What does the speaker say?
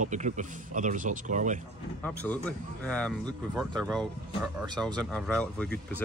Help the group if other results go our way. Absolutely. Look, we've worked ourselves into a relatively good position.